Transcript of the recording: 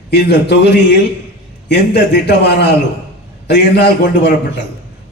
இந்த தொகுதியில் எந்த திட்டமானாலும் அது என்னால் கொண்டு வரப்பட்டது.